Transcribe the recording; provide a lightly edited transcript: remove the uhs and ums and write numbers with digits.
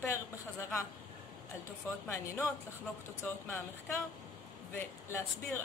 בחזרה על תופעות מעניינות, לחלוק תוצאות מהמחקר ולהסביר.